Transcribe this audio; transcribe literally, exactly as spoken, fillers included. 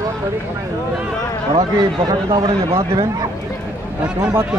ওরা কি বকা কথা বলেন, বাদ দেবেন? কেমন বাদ?